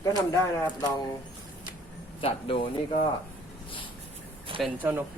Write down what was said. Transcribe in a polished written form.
ก็ทำได้นะครับ ลอง จัดดูนี่ก็ เป็นเจ้านก